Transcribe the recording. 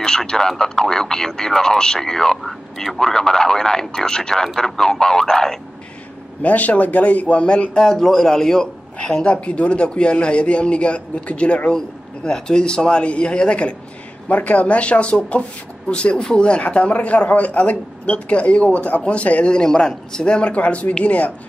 Isu jiraan dadku way ogyihiin Villa Rose iyo guriga madaxweynaha intay isu jiraan, derbi unbaa u dhexeeya. Meesha la galay waa meel aada loo ilaaliyo, xeyndaabkii dowladda ku yaalo, hay-adihii amniga, Godka Jilacow, madaxtooyadii Soomaaliya iyo hay-ado kale. Marka meeshaasoo qof use u fududeen, xataa mararka qaar waxaa adag dadka iyagoo wata aqoonsi hay-adeed inay maraan. Sidee marka waxaa la isweydiinayaa?